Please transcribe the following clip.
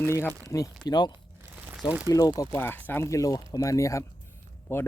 นี้ครับนี่พี่น้อง2 กิโลกว่าๆ3 กิโลประมาณนี้ครับ พอ